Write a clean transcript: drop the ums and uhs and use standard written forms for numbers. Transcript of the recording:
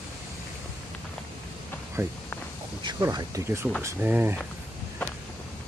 はい、こっちから入っていけそうですね。